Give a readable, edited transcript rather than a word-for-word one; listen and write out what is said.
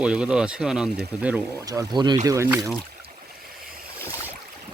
여기다가 세워놨는데 그대로 잘 보존이 되어 있네요.